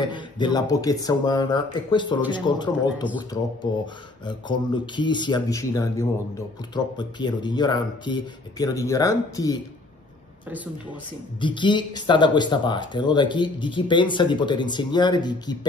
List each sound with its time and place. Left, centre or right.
0.0 s speech: centre
11.4 s speech: centre